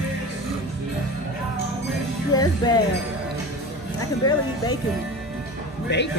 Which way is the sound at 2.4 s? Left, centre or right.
Centre.